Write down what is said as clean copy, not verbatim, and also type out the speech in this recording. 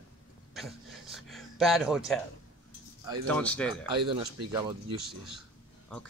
Bad hotel. Don't stay there. I don't speak about justice. Okay.